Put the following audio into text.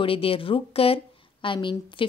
थोड़ी देर रुक कर, I mean.